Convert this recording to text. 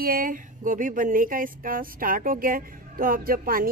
ये गोभी बनने का इसका स्टार्ट हो गया है। तो अब जब पानी